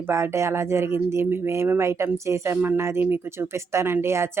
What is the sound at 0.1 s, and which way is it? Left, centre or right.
Speech, right.